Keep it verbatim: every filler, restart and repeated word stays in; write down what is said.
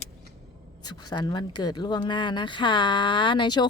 สุขสันต์วันเกิดล่วงหน้านะคะในโชว์